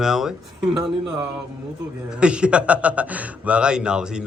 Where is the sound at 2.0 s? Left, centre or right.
Centre.